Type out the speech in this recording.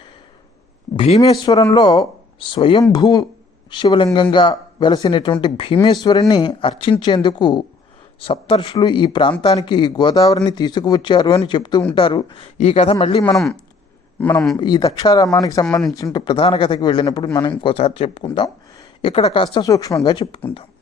భీమేశ్వరంలో స్వయంభూ శివలింగంగా వెలసినటువంటి భీమేశ్వరుని అర్చించేందుకు సప్తర్షులు ఈ ప్రాంతానికి గోదావరిని తీసుకువచ్చారు అని చెప్తూ ఉంటారు. ఈ కథ మళ్ళీ మనం ఈ దక్షారామానికి సంబంధించిన ప్రధాన కథకి వెళ్ళినప్పుడు మనం ఇంకోసారి చెప్పుకుందాం. ఇక్కడ కాస్త సూక్ష్మంగా చెప్పుకుందాం.